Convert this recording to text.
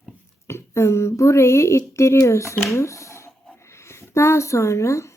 Burayı ittiriyorsunuz. Daha sonra.